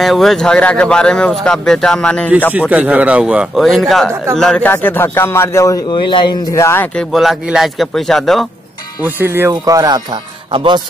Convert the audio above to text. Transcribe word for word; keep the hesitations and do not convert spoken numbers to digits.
वही झगड़ा के बारे में उसका बेटा माने इनका किस चीज का झगड़ा हुआ? वो इनका लड़का के धक्का मार दिया, वही लाइन धीरा कि बोला कि इलाज के पैसा दो, उसी लिए वो कह रहा था। अब बस।